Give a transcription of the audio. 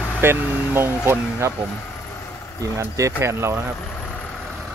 เป็นมงคลครับผม ทีมงานเจแพนเรานะครับ